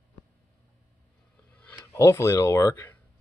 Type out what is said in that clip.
Hopefully it'll work.